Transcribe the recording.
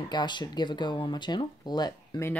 I should give a go on my channel, let me know.